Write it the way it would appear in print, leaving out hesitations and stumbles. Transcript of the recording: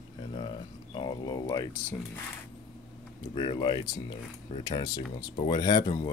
And all the low lights and the rear lights and the rear turn signals. But what happened